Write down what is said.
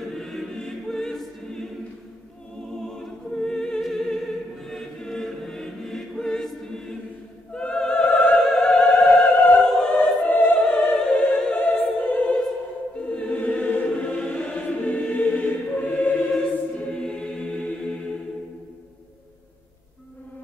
Reliquisti, ut qui me reliquisti.